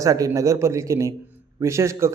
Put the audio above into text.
साठी नगरपालिकेने विशेष कक्ष.